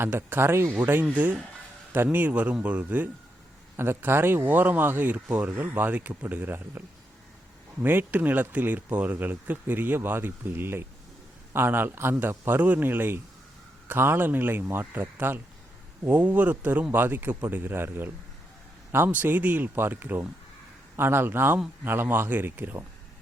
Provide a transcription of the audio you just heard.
அந்த கரை உடைந்து தண்ணீர் வரும்பொழுது அந்த கரை ஓரமாக இருப்பவர்கள் பாதிக்கப்படுகிறார்கள். மேட்டு நிலத்தில் இருப்பவர்களுக்கு பெரிய பாதிப்பு இல்லை. ஆனால் அந்த பருவநிலை காலநிலை மாற்றத்தால் ஒவ்வொருத்தரும் பாதிக்கப்படுகிறார்கள். நாம் செய்தியில் பார்க்கிறோம், ஆனால் நாம் நலமாக இருக்கிறோம்.